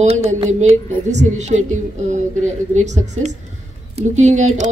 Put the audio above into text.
And they made this initiative a great, great success. Looking at all.